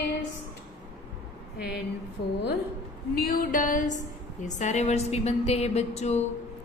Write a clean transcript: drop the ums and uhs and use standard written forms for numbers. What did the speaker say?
N for noodles. ये सारे words भी बनते हैं बच्चों।